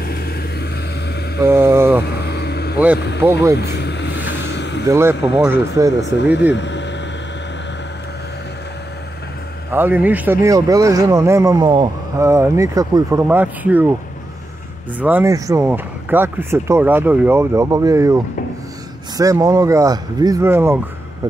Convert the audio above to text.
Lep pogled, gde lepo može sve da se vidi. Ali ništa nije obeleženo, nemamo nikakvu informaciju zvaničnu kakvi se to radovi ovde obavljaju, sem onoga vizuelnog.